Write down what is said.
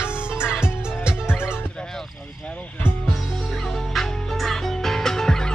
To the house.